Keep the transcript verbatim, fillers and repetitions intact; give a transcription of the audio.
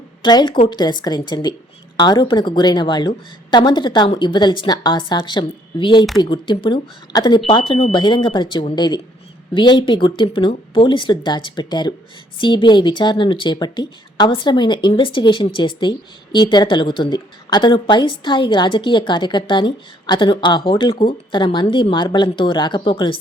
Trial court తిరస్కరించింది. ఆరోపణకు గురైన వాళ్లు తమంతట తాము ఇవ్వదలిచిన ఆ సాక్ష్యం వీఐపీ గుర్తింపును, అతని పాత్రను బహిరంగపరిచి ఉండేది. వీఐపీ గుర్తింపును పోలీసులు దాచిపెట్టారు. సీబీఐ విచారణను చేపట్టి అవసరమైన ఇన్వెస్టిగేషన్ చేస్తే ఈ తెర తొలగుతుంది. అతను పై స్థాయి రాజకీయ కార్యకర్త అని, అతను ఆ హోటల్కు తన మంది మార్బలంతో రాకపోకలు.